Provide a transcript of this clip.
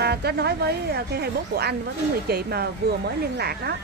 Kết nối với cái Facebook của anh với cái người chị mà vừa mới liên lạc đó.